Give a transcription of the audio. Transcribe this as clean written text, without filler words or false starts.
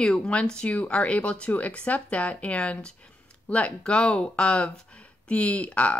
Once you are able to accept that and let go of the